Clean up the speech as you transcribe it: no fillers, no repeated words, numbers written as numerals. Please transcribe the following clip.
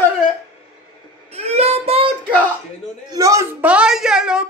Lobotka! Lo sbaglia.